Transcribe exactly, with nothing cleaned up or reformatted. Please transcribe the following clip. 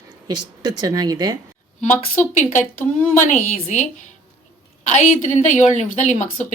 ಎಷ್ಟು ಚೆನ್ನಾಗಿದೆ. ಮಗ್ಸುಪ್ಪಿನಕಾಯಿ ತುಂಬಾ ಈಸಿ. ಐದರಿಂದ ಏಳು ನಿಮಿಷದಲ್ಲಿ ಮಗ್ಸುಪ್ಪಿನ.